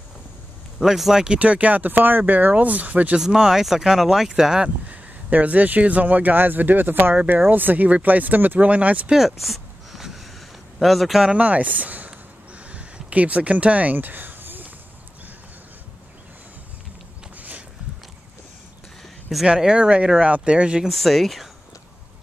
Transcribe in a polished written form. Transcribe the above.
Looks like he took out the fire barrels, which is nice. I kind of like that. There's issues on what guys would do with the fire barrels, so he replaced them with really nice pits. Those are kind of nice. Keeps it contained. He's got an aerator out there, as you can see.